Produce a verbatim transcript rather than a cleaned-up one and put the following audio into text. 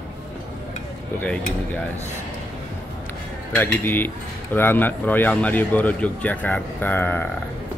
Tuh kayak gini guys. Lagi di Royal, Royal Malioboro Yogyakarta.